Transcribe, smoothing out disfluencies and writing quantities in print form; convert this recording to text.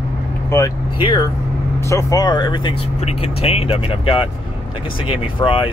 But here, so far, everything's pretty contained. I mean, I've got, I guess they gave me fries.